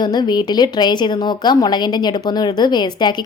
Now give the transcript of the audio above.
ഒന്ന് വീട്ടിൽ ട്രൈ ചെയ്ത് നോക്കുക. മുളകിന്റെ ഞെടുപ്പൊന്നും എഴുത് വേസ്റ്റാക്കി.